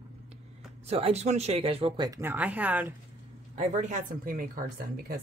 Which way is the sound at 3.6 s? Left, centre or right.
Right.